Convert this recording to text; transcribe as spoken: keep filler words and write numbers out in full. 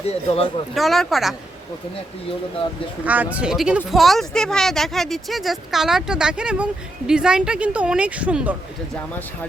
Dollar করা। Dollar করা। হ্যাঁ, প্রথমে একটা ইয়েলো কালার দিয়ে শুরু করলাম। আচ্ছা, এটা কিন্তু ফলস দিয়ে ভাইয়া দেখায় দিচ্ছে, জাস্ট কালারটা দেখেন এবং ডিজাইনটা কিন্তু অনেক সুন্দর। এটা জামা শাড়ি।